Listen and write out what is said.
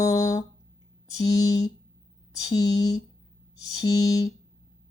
ji, qi, xi.